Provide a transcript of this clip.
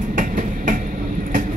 (no speech)